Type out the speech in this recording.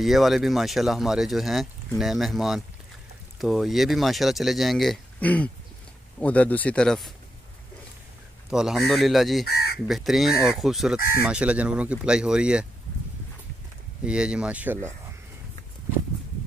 ये वाले भी माशाल्लाह हमारे जो हैं नए मेहमान, तो ये भी माशाल्लाह चले जाएंगे उधर दूसरी तरफ। तो अल्हम्दुलिल्लाह जी बेहतरीन और ख़ूबसूरत माशाल्लाह जानवरों की पलाई हो रही है ये जी माशाल्लाह।